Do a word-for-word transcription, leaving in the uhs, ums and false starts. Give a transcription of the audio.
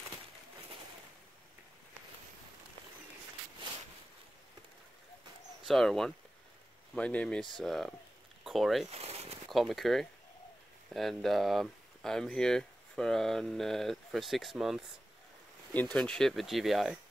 So everyone, my name is uh, Corey, call me Curry, and uh, I'm here for an, uh, for six months internship at G V I.